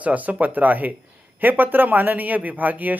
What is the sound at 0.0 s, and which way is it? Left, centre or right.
Speech, right.